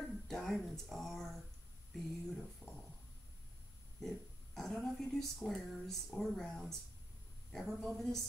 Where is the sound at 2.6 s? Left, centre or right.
Centre.